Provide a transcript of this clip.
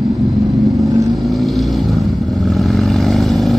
(no speech)